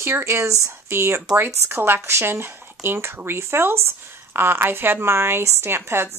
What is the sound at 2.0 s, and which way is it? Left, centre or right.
A woman's voice, right.